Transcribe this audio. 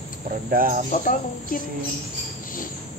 Peredam. Total mungkin.